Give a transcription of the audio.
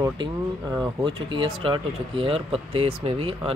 Sprouting हो चुकी है, स्टार्ट हो चुकी है और पत्ते इसमें भी।